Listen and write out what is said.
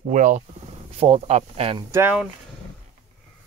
will fold up and down.